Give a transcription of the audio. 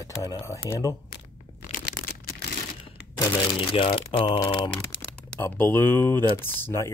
Kind of a handle. And then you got a blue that's not your